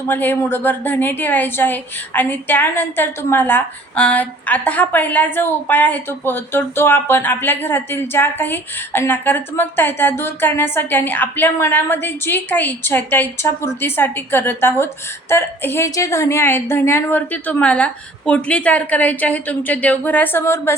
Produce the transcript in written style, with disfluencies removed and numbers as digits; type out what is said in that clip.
तुम्हाला हे मुठभर धणे ठेवायचे आहे आणि त्यानंतर तुम्हाला आता हा पहिला जो उपाय आहे तो तो तो आपण आपल्या घरातील ज्या काही नकारात्मकता आहे त्या दूर करण्यासाठी आणि आपल्या मनामध्ये जी काही इच्छा आहे त्या इच्छापूर्तीसाठी करत आहोत. तर हे जे धणे आहेत, धण्यांवरती तुम्हाला पोटली तयार करायची आहे. तुमच्या देवघरासमोर.